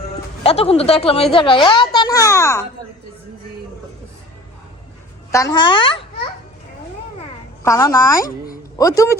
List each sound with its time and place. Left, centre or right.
0.4 s speech: centre
5.3 s speech: centre
7.6 s speech: centre